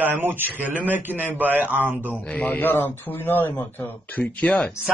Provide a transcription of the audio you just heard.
Мо чӣ хеле мекунем ба андом? Магарам туй нарем, ака. Туй кия?